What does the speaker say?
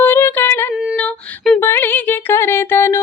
ಗುರುಗಳನ್ನು ಬಳಿಗೆ ಕರೆದನು.